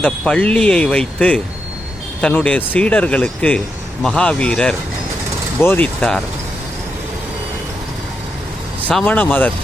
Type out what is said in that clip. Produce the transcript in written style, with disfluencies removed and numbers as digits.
இந்த பள்ளியை வைத்து தன்னுடைய சீடர்களுக்கு மகாவீரர் போதித்தார் சமண மதத்தை.